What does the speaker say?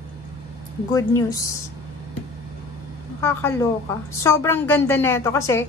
Good news. Nakakaloka. Sobrang ganda na ito kasi.